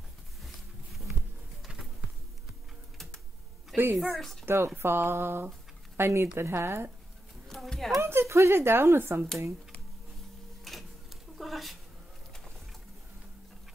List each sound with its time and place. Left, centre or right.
3.7 s speech: right
4.2 s speech: centre
4.5 s a woman's voice: right
7.4 s a sound: centre
8.0 s speech: right
10.6 s a sound: centre